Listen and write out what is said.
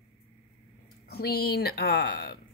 Clean.